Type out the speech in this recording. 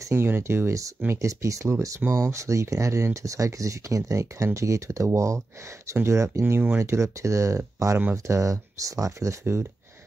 Next thing you want to do is make this piece a little bit small so that you can add it into the side, because if you can't, then it conjugates with the wall. So you want to do it up, and you want to do it up to the bottom of the slot for the food.